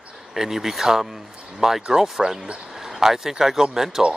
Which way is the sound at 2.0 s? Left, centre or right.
Right.